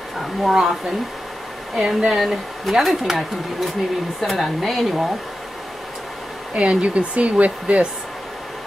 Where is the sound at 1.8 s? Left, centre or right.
Centre.